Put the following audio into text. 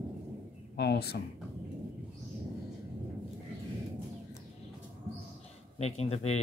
Awesome, making the very